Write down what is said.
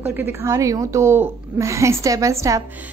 करके दिखा रही हूँ, तो मैं step by step.